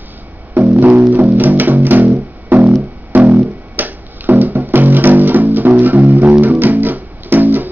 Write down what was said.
(no speech)